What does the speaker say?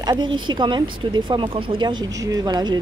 À vérifier quand même, parce que des fois, moi, quand je regarde, j'ai dû, voilà,